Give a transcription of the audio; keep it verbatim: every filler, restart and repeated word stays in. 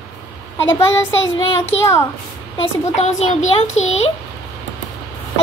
Aí depois vocês vêm aqui, ó, nesse botãozinho bem aqui.